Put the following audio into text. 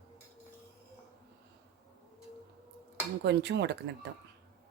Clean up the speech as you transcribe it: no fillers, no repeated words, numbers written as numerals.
ఇంకొంచెం ఉడకనిద్దాం.